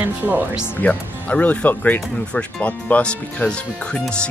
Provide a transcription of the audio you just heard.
Floors. Yep. I really felt great when we first bought the bus because we couldn't see